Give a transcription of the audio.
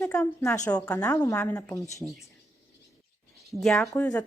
Нашого каналу Мамина Помічниця. Дякую за